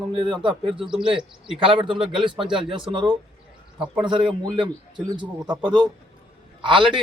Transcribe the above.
లేదు అంతా పేరు చూద్దాంలే ఈ కళాపెడతంలో గలీజ్ పంచాలు చేస్తున్నారు. తప్పనిసరిగా మూల్యం చెల్లించుకోక తప్పదు. ఆల్రెడీ.